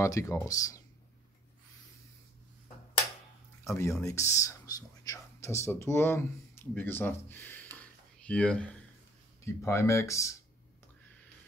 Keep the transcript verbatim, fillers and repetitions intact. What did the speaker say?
Aus. Avionics, Tastatur, wie gesagt, hier die Pimax.